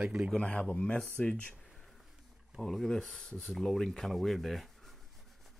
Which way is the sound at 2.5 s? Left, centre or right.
Centre.